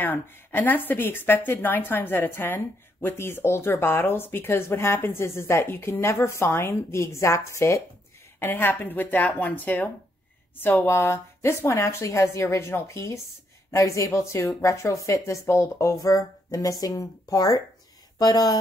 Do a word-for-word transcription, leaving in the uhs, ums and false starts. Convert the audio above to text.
And that's to be expected nine times out of ten with these older bottles, because what happens is, is that you can never find the exact fit. And it happened with that one too. So uh, this one actually has the original piece, and I was able to retrofit this bulb over the missing part. But uh,